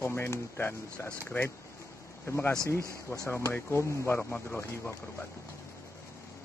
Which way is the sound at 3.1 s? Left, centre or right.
Left.